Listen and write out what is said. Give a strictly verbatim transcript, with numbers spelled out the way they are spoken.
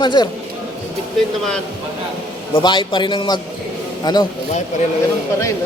Sir. Between naman. Babae pa rin ang mag ano? Babae pa rin. Ganun pa rin.